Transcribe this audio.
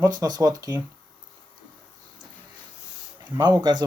Mocno słodki, mało gazowany.